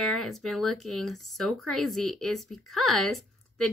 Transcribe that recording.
Hair has been looking so crazy is because the